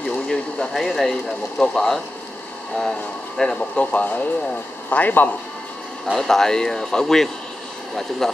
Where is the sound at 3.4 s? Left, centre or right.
Centre.